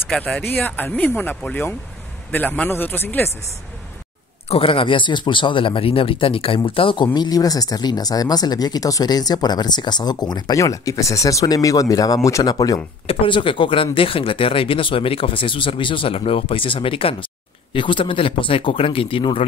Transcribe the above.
Rescataría al mismo Napoleón de las manos de otros ingleses. Cochrane había sido expulsado de la Marina Británica y multado con 1000 libras esterlinas. Además, se le había quitado su herencia por haberse casado con una española. Y pese a ser su enemigo, admiraba mucho a Napoleón. Es por eso que Cochrane deja Inglaterra y viene a Sudamérica a ofrecer sus servicios a los nuevos países americanos. Y es justamente la esposa de Cochrane quien tiene un rol